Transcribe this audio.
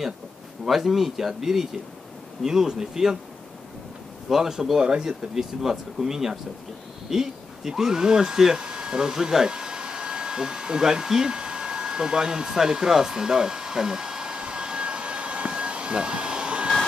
Возьмите, отберите ненужный фен. Главное, чтобы была розетка 220, как у меня все-таки. И теперь можете разжигать угольки, чтобы они стали красные. Давай, камеру. Да.